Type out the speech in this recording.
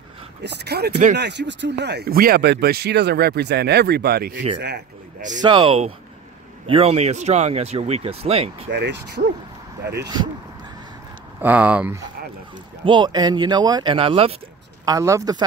It's kind of too nice. She was too nice. Yeah, but she doesn't represent everybody here. Exactly. So you're only as strong as your weakest link. That is true. That is true. I love this guy. Well, and you know what? And I love the fact.